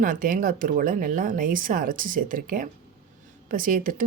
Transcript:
நான் தேங்காய் துருவலை நல்லா நைஸாக அரைச்சி சேர்த்துருக்கேன். இப்போ சேர்த்துட்டு.